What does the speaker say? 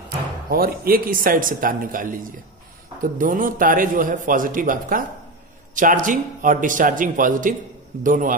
और एक इस साइड से तार निकाल लीजिए। तो दोनों तारे जो है पॉजिटिव आपका चार्जिंग और डिस्चार्जिंग पॉजिटिव दोनों।